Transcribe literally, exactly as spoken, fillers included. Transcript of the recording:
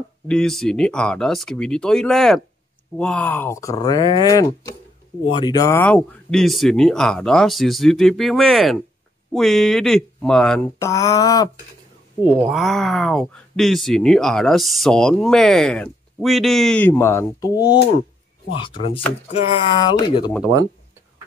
Di sini ada Skibidi Toilet. Wow, keren. Wadidaw, di sini ada C C T V Man. Widih, mantap. Wow, di sini ada Soundman. Widih, mantul. Wah, keren sekali ya teman-teman.